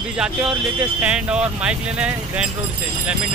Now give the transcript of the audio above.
अभी जाते हैं और लेते स्टैंड और माइक लेना है ग्रैंड रोड से, लेमन।